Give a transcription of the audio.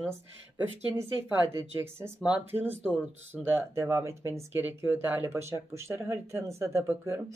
Öfkenizi ifade edeceksiniz. Mantığınız doğrultusunda devam etmeniz gerekiyor değerli Başak Burçları. Haritanıza da bakıyorum.